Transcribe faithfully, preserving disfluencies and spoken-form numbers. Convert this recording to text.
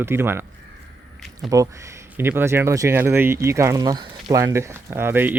തീരുമാനം. അപ്പോൾ ഇനിയിപ്പോൾ എന്താ ചെയ്യേണ്ടതെന്ന് വെച്ച് കഴിഞ്ഞാൽ ഇത് ഈ- ഈ കാണുന്ന പ്ലാന്റ്, അത്.